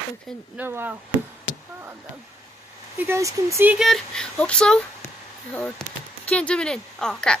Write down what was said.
Okay, no, wow. Oh, no. You guys can see good? Hope so. Can't zoom it in. Oh, crap.